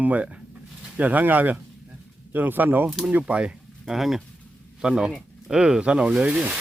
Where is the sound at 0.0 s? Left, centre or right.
Right.